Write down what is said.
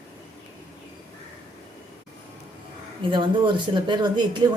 இதை வந்து ஒரு சில பேர் வந்து இட்லி.